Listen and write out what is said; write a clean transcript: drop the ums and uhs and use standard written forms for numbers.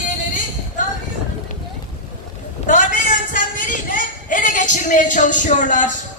Darbe yöntemleriyle ele geçirmeye çalışıyorlar.